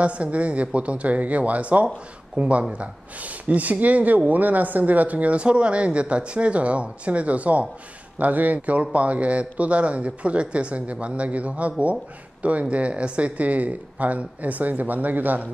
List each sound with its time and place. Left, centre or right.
0.0 s speech: right